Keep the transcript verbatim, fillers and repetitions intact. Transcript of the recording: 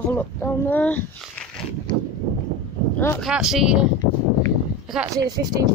Have a look down there. No, I can't see. Uh, I can't see the fifteen.